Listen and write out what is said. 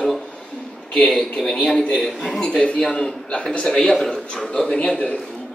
Que venían y te decían, la gente se reía, pero sobre todo venían.